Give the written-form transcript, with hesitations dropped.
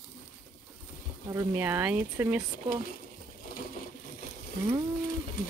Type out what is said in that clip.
Румянится мяско.